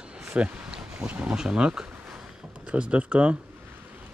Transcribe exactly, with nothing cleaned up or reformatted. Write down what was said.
יפה, ראש ממש ענק. נתפס דווקא.